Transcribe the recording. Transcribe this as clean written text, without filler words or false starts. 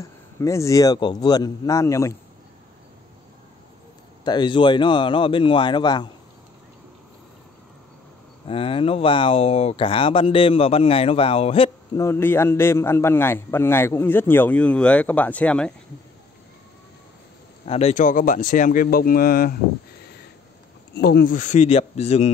Mé rìa của vườn lan nhà mình. Tại vì ruồi nó ở bên ngoài nó vào. Nó vào cả ban đêm và ban ngày, nó vào hết, nó đi ăn đêm ăn ban ngày, ban ngày cũng rất nhiều như vừa các bạn xem đấy. Đây cho các bạn xem cái bông phi điệp rừng.